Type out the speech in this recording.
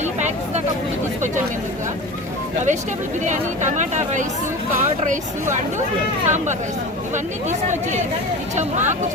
ఈ ప్యాకెట్స్ దాకా ఫుడ్ తీసుకొచ్చాము మేము. Vegetable biryani, tomato rice, curd rice and sambar rice ఇవన్నీ తీసుకొచ్చి ఇచ్చాము. మాకు.